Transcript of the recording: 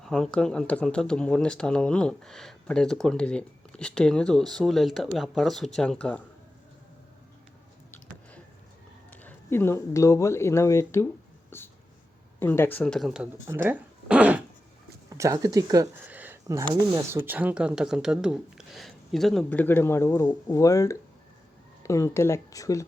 Hong Kong ಅಂತಕ್ಕಂಥದ್ದು ಮೂರನೇ ಸ್ಥಾನವನ್ನು ಪಡೆದುಕೊಂಡಿದೆ. ಇಷ್ಟೇನಿದು ಸುಲಲಿತ ವ್ಯಾಪಾರ ಸೂಚ್ಯಂಕ. ಇನ್ನು global innovative index ಅಂತಕ್ಕಂಥದ್ದು, ಅಂದರೆ ಜಾಗತಿಕ ನಾವೀನ್ಯ ಸೂಚ್ಯಂಕ ಅಂತಕ್ಕಂಥದ್ದು, ಇದನ್ನು ಬಿಡುಗಡೆ ಮಾಡುವವರು ವರ್ಲ್ಡ್ ಇಂಟೆಲೆಕ್ಚುಯಲ್.